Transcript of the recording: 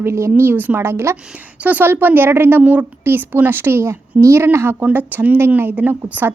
ಇಲ್ಲಿ ಎಣ್ಣೆ ಯೂಸ್ ಮಾಡೋಂಗಿಲ್ಲ. ಸೊ ಸ್ವಲ್ಪ ಒಂದು 2ರಿಂದ 3 ಟೀ ಸ್ಪೂನ್ ಅಷ್ಟು ನೀರನ್ನು ಹಾಕ್ಕೊಂಡು ಚಂದಂಗೆ ನಾ ಇದನ್ನು.